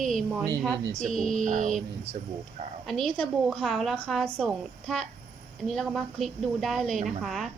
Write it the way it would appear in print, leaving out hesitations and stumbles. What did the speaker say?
หมอนทับ นี่จี สบู่ขาว บ นี่สบู่ขาว อันนี้สบู่ขาวราคาส่ง ถ้าอันนี้เราก็มาคลิกดูได้เลยนะคะ